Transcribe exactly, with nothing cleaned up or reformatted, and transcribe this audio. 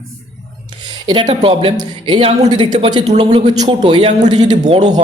এটা একটা প্রবলেম। এই আঙুলটি দেখতে পাচ্ছি তুলনামূলকভাবে ছোটো, এই আঙুলটি যদি বড় হয়।